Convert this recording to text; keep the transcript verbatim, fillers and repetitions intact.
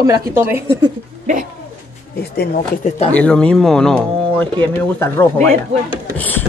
Me la quitó, ve. Ve. Este no, que este está. ¿Es lo mismo o no? No, es que a mí me gusta el rojo, vaya. Pues.